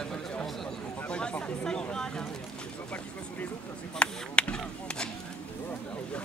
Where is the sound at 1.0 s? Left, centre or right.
Centre.